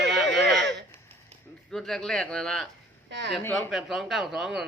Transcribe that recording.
นั่นละ ชุดแรกๆ นั่นละ จ้ะ 72 82 92 นั่น